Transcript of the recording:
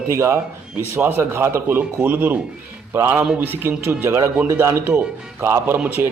ప్రతిగా విశ్వాసఘాతకులు కూలుదురు. ప్రాణము విసికించు జగడగొండి దానితో కాపురము.